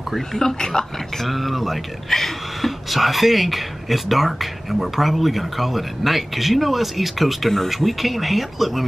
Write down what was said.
Creepy. Oh, gosh. I kind of like it. So I think it's dark and we're probably going to call it a night because you know us East Coasterners, we can't handle it when